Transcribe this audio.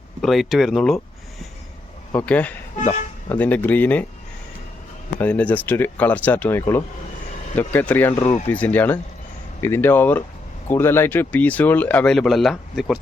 Rate വരുന്നുള്ളൂ. Okay, ഇതാ അതിന്റെ ഗ്രീന്, അതിന്റെ ജസ്റ്റ് ഒരു കളർ ചാർട്ട് നോക്കിക്കോളൂ. ഇതൊക്കെ 300 റുപ്പീസിന്റെയാണ്. ഇതിന്റെ ഓവർ കൂടുതലായിട്ട് പീസുകൾ അവൈലബിൾ അല്ല. ഇത് കുറച്ച്.